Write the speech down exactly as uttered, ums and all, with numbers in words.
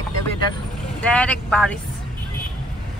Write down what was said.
Weather direct बारिश।